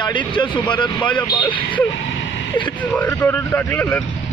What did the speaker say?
2:30च्या सुमारास माझ्या बाळाचं एक्सपायर करून टाकलेलं.